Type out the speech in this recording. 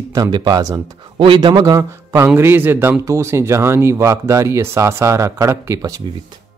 سیتاں بہ پہازنت و اے دمگاں پہ انگریز ءِ دمتوسیں جہانی واکداری ءِ ساسار ءَ کڑکے پچ بہ بیت۔